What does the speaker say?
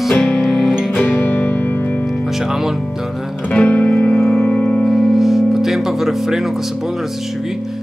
C, G, pa še A-mol, D, N, Potem pa v refrenu, ko se bolj razživi,